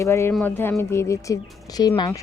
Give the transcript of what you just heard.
এবার এর মধ্যে আমি দিয়ে দিচ্ছি সেই মাংস।